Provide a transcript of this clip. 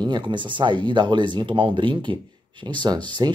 Começar a sair, dar rolezinho, tomar um drink, sem chance, sem